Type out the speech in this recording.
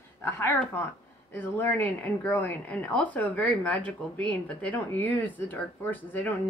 The Hierophant is learning and growing and also a very magical being, but they don't use the dark forces. They don't